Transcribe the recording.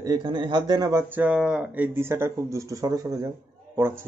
এখানে হাত দেয় না বাচ্চা, এই দিশাটা খুব দুষ্টু, সরো সরো যাও, পড়াচ্ছি।